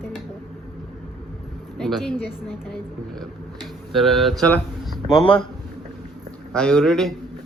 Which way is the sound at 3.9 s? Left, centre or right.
Centre.